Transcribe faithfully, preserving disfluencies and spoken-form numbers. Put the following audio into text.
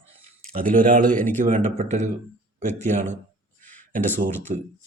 അതിലൊരാൾ എനിക്ക് വേണ്ടപ്പെട്ടൊരു വ്യക്തിയാണ്, എന്റെ സുഹൃത്ത്.